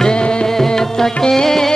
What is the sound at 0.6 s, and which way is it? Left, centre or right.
Music, centre.